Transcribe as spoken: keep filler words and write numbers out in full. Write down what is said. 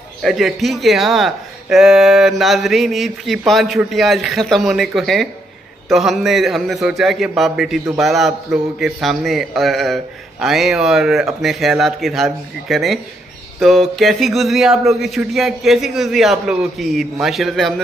अच्छा ठीक है। हाँ नाजरीन, ईद की पांच छुट्टियां आज ख़त्म होने को हैं, तो हमने हमने सोचा कि बाप बेटी दोबारा आप लोगों के सामने आएँ और अपने ख्यालात के इजहार करें। तो कैसी गुजरी आप लोगों की छुट्टियां, कैसी गुजरी आप लोगों की ईद? माशाअल्लाह से हमने।